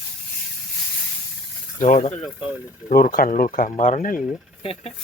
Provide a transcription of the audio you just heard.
જોવો તો લુરખા ને લુરખા મારે ને લીધે.